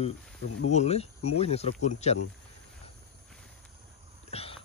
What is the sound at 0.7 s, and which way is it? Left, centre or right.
Speech, left.